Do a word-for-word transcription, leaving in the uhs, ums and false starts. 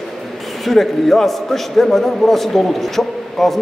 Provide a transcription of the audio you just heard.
Sürekli yaz, kış demeden burası doludur. Çok kazma.